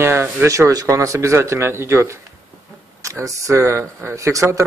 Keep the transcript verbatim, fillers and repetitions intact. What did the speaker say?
Защелочка у нас обязательно идет с фиксатором.